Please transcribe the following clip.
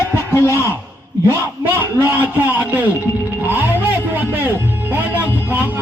ภควา ยะมะราชาโน ท้าวเวสสุวรรณโน บาลังสุขัง